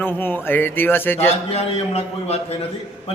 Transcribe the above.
હું એ દિવસે જે તાજિયાની હમણાં કોઈ વાત થઈ નથી. પણ.